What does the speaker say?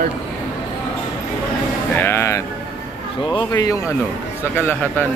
Ayan. So okay yung ano, sa kalahatan.